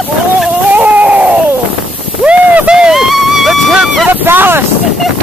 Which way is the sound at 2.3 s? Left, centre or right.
Right.